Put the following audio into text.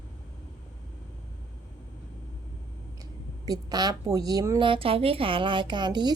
ปิดตาปู่ยิ้มนะคะพี่ขารายการที่